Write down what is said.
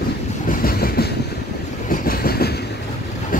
(no speech)